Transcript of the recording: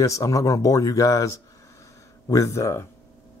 I'm not going to bore you guys with